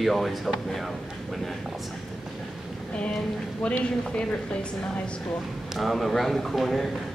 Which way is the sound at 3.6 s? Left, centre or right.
Left.